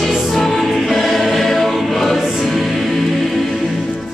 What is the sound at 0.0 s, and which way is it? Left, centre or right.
Choir, centre.